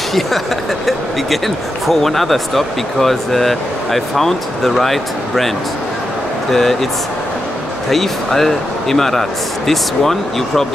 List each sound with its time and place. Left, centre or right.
1.9 s speech: centre
6.5 s speech: centre
7.9 s speech: centre